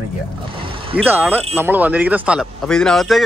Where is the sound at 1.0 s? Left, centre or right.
Centre.